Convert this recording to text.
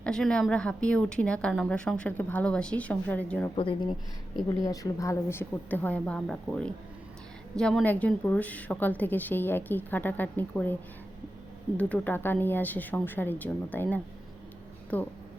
আসলে আমরা হাঁপিয়ে উঠি না, কারণ আমরা সংসারকে ভালোবাসি। সংসারের জন্য প্রতিদিনই এগুলি আসলে ভালোবেসে করতে হয় বা আমরা করি। যেমন একজন পুরুষ সকাল থেকে সেই একই খাটাখাটনি করে দুটো টাকা নিয়ে আসে সংসারের জন্য, তাই না? তো।